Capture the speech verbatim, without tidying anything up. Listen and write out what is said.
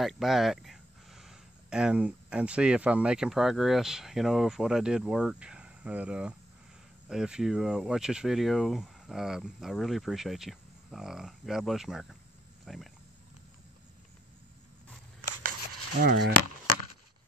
Back and and see if I'm making progress, you know, if what I did worked. But uh, if you uh, watch this video, um, I really appreciate you. Uh, God bless America. Amen. All right.